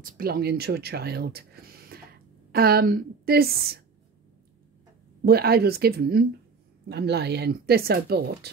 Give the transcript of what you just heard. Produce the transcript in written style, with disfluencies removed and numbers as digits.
belonging to a child. This, well, I was given, I'm lying, this I bought.